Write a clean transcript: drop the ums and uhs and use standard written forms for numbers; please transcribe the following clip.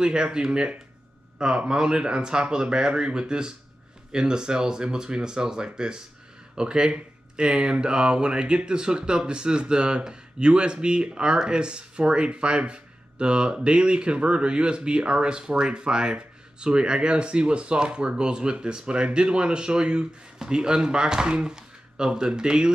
Have to be mounted on top of the battery with this in the cells, in between the cells like this. Okay, and when I get this hooked up, this is the USB RS485, the Daly converter USB RS485. So I gotta see what software goes with this, but I did want to show you the unboxing of the